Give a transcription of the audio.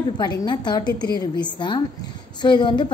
இப்போ பார்த்தீங்கன்னா 33 ருபீஸ் தான். ஸோ இது வந்து.